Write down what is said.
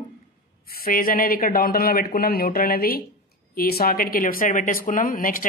Phase అనేది ఇక్కడ down టౌన్లో పెట్టుకున్నాం, న్యూట్రల్ అనేది ఈ సాకెట్కి లెఫ్ట్ సైడ్ పెట్టేసుకున్నాం. నెక్స్ట్.